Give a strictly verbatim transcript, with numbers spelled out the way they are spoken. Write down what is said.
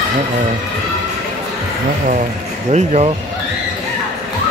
Uh-oh. Uh-oh. There you go.